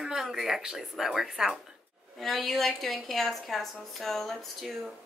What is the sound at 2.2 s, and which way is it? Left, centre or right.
A woman's voice, centre.